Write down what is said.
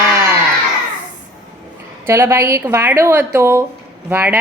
ચલો ભાઈ, એક વાડો હતો. વાડા.